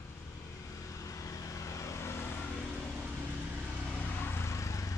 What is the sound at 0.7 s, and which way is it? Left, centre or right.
Vehicle, left.